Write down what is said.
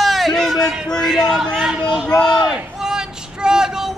Human freedom, animal rights! One struggle,